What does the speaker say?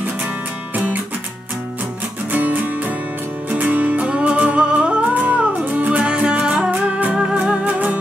Oh, and I.